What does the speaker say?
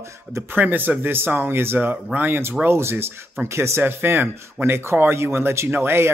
The premise of this song is Ryan's Roses from Kiss FM. When they call you and let you know, hey,